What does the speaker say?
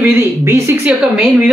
విధి B6 యొక్క main విధి.